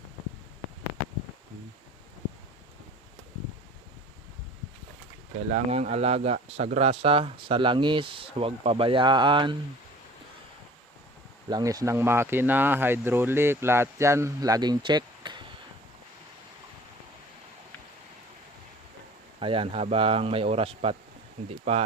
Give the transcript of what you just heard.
Kailangan alaga sa grasa, sa langis, huwag pabayaan. Langis ng makina, hydraulic, lahat yan, laging check. Ayan, habang may oras pa, hindi pa.